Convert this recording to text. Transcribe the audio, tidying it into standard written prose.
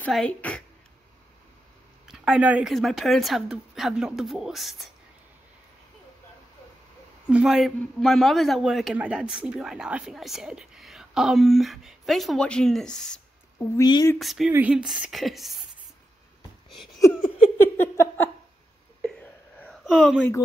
Fake. I know, because my parents have not divorced. My mother's at work and my dad's sleeping right now, I think I said. Thanks for watching this weird experience, because oh my god.